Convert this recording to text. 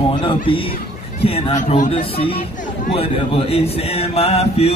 Wanna be, can I grow to see whatever is in my future?